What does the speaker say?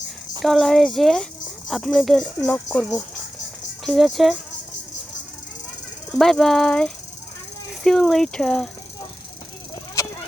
ট্রলারে যেয়ে আপনাদের নক করব, ঠিক আছে? Bye bye, see you later.